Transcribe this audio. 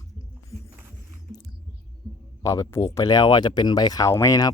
ว่าไปปลูกไปแล้วว่าจะเป็นใบขาวไหมนะครับ